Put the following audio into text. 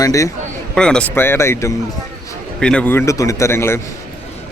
വേണ്ടി ഇവിടെ കണ്ടോ സ്പ്രേഡ് ഐറ്റം, പിന്നെ വീണ്ടും തുണിത്തരങ്ങൾ.